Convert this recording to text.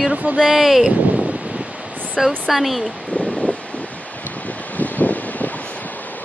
Beautiful day. So sunny.